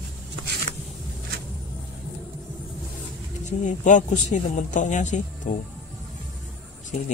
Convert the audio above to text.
Sih bagus sih bentuknya sih tuh. Sini.